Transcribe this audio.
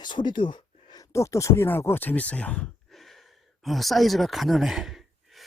소리도 똑똑 소리 나고 재밌어요. 사이즈가 가능해.